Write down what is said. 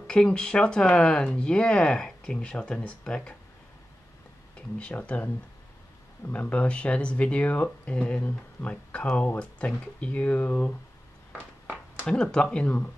King Shelton, yeah, King Shelton is back. King Shelton, remember, share this video and my cow will thank you. I'm gonna plug in.